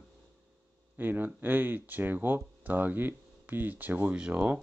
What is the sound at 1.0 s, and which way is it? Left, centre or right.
Speech, right.